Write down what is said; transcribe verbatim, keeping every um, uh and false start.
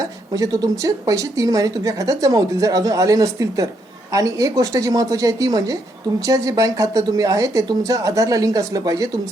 म्हणजे तो तुमचे पैसे तीन महिने तुमच्या खात्यात जमा होतील, जर अजून आले नसतील तर. आणि एक गोष्ट जी महत्त्वाची आहे ती म्हणजे तुमच्या जे बँक खातं तुम्ही आहे ते तुमचं आधारला लिंक असलं पाहिजे. तुमचं.